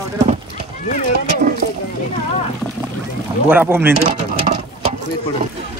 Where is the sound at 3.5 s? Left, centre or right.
Centre.